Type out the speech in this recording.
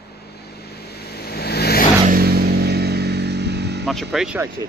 Much appreciated.